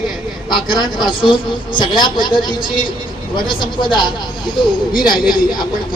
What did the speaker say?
पाखरांपासून सगळ्या पद्धतीची वनसंपदा तिथं उभी राहिलेली आपण.